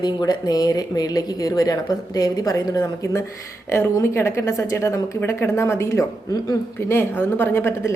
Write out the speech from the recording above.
കൂടെ നേരെ മേളിലേക്ക് കയറി വരികയാണ്. അപ്പോൾ രേവതി പറയുന്നുണ്ട്, നമുക്കിന്ന് റൂമിൽ കിടക്കണ്ട സച്ചേട്ടാ, നമുക്കിവിടെ കിടന്നാൽ മതിയല്ലോ. പിന്നെ അതൊന്നും പറഞ്ഞാൽ പറ്റത്തില്ല.